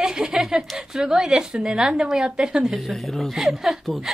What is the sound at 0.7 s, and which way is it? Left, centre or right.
A woman's voice, centre.